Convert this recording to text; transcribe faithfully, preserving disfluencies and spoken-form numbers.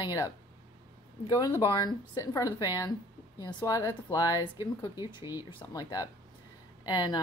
Hang it up. Go in the barn, sit in front of the fan, you know, swat at the flies, give them a cookie or treat or something like that. And, uh,